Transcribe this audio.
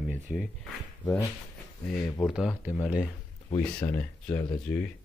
Eləməyəcəyik və burada deməli bu hissəni düzəldəcəyik.